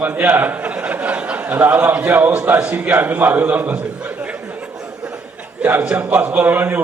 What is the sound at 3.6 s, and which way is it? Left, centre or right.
Speech, right.